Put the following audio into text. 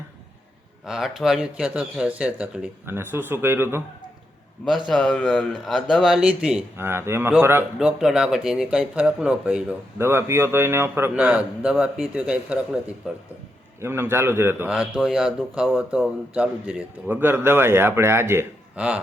આ અઠવાડિયું થયા તો થશે તકલીફ. અને શું શું કર્યું હતું? બસ આ દવા લીધી. હા, તો એમાં ફરક? ડોક્ટર આગળથી એની કઈ ફરક ન પડ્યો. દવા પીઓ તો એને ફરક? ના, દવા પી તો કઈ ફરક નથી પડતો. એમને એમ ચાલુ જ રહેતો? હા, તો આ દુખાવો તો ચાલુ જ રહેતો. વગર દવાએ આપણે આજે. હા.